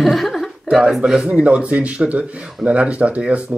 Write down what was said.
Dahin, weil das sind genau 10 Schritte. Und dann hatte ich nach der ersten